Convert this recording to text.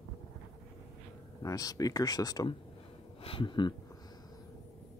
Nice speaker system.